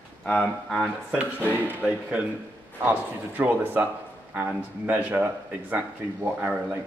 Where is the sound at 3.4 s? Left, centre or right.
Right.